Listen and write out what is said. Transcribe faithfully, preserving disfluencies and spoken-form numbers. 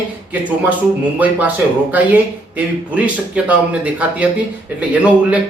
કે ચોમાસું મુંબઈ પાસે રોકાઈએ તેવી પૂરી શક્યતા અમને દેખાતી હતી, એટલે એનો ઉલ્લેખ.